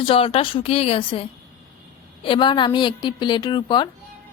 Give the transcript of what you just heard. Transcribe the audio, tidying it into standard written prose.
জলটা শুকিয়ে গেছে। এবার আমি একটি প্লেটের উপর